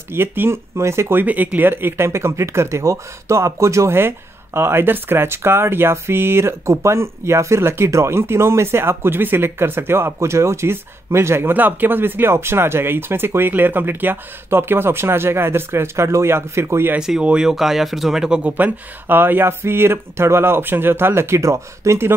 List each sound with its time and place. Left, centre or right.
0.1 s speech: right
1.2 s speech: right
17.0 s speech: centre
18.5 s speech: right